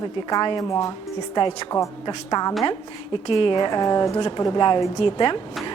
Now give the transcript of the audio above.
Випікаємо тістечко каштани, які дуже полюбляють діти.